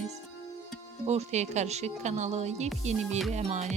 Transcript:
Ortaya Karışık kanalı yepyeni bir emanet.